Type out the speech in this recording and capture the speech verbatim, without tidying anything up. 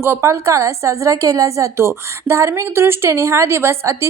गोपालकाला साजरा केला जातो. धार्मिक दृष्टीने हा दिवस अतिशय.